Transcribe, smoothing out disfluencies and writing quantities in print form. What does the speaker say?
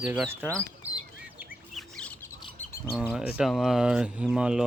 যে গাছটা, এটা আমার হিমালয়।